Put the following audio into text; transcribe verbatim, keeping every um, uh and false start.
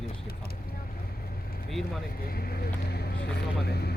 শেফা। বীর মানে কে? শেফা মানে।